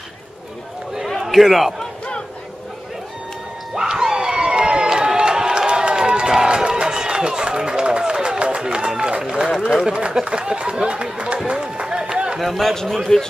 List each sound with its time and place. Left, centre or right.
1.2 s a man's voice: centre
3.7 s crowd: centre
6.3 s run: centre
9.2 s a man's voice: centre
11.5 s run: right
12.4 s a man's voice: centre
13.1 s a man's voice: centre